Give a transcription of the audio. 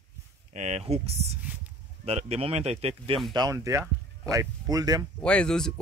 hooks that the moment I take them down there, I pull them. Why is those?